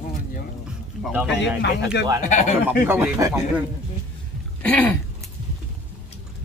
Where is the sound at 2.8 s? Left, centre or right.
Centre.